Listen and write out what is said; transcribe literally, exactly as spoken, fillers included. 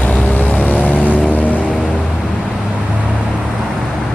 (no speech)